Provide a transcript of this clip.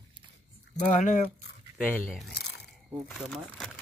बहने पहले में।